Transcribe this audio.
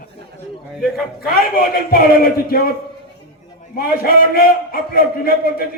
लेखा काय बोधन पाडायला ती केवळ माझ्यावरनं आपल्या जुन्या पद्धती.